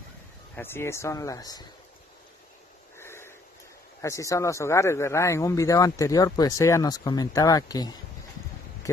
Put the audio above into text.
Así son los hogares, ¿verdad? En un video anterior, pues ella nos comentaba que